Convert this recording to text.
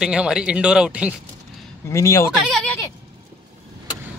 है हमारी indoor outing, mini outing.